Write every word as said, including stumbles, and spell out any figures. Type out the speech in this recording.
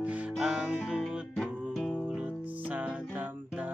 ang dudulot sa damdamin.